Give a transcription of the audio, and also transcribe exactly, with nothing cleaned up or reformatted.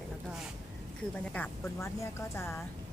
แล้วก็คือบรรยากาศบนวัดเนี่ยก็จะ